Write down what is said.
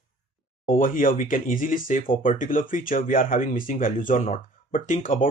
Over here, we can easily say for particular feature we are having missing values or not. But think about